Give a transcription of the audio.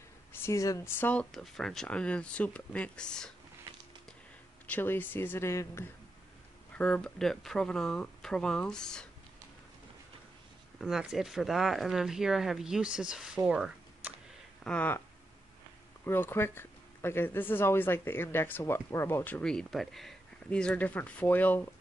Seasoned salt, French onion soup mix, chili seasoning, herb de Provence. And that's it for that. And then here I have uses for. Real quick, like this is always like the index of what we're about to read, but these are different foil.